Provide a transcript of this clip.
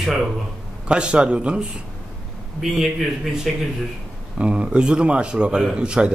3 ay oldu. Kaç lira alıyordunuz? 1700, 1800. Özürlü maaşı olarak alıyordunuz 3 ayda.